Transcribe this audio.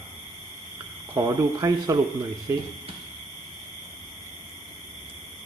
ขอดูไพ่สรุปหน่อยซิ